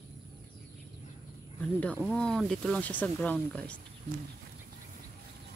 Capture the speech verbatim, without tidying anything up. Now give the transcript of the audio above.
Ganda, oh. Dito lang siya sa ground, guys. Hmm.